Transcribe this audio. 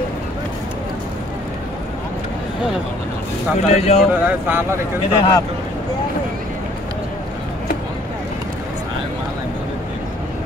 চলে যাও।